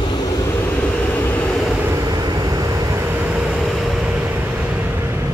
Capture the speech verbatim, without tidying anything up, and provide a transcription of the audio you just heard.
(no speech)